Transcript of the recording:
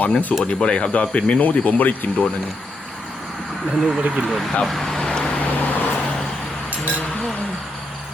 อมยังสูอันนี้บ่ได้ครับแต่ว่าเป็นเมนูที่ผมบ่ได้กินโดนอันนี้ แล้วลูกไม่ได้กินเลย ครับ